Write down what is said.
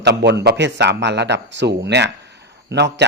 ตำบลประเภทสามัญระดับสูงเนี่ย นอกจา